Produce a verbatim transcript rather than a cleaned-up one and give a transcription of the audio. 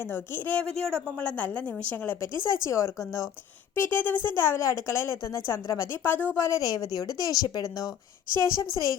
നോക്കി രേവതിയോടൊപ്പമുള്ള നല്ല നിമിഷങ്ങളെപ്പറ്റി സച്ചി ഓർക്കുന്നു. പിറ്റേ ദിവസം രാവിലെ അടുക്കളയിൽ എത്തുന്ന ചന്ദ്രമതി പതിവ് പോലെ രേവതിയോട് ദേഷ്യപ്പെടുന്നു. ശേഷം ശ്രീ.